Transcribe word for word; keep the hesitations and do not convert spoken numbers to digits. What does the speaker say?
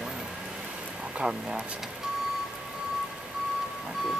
Wow. Carbon dioxide. Not good.